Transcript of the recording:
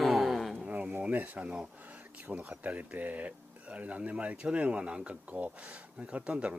うん。もうね、キコの買ってあげて、あれ何年前、去年はなんかこう、何買ったんだろう。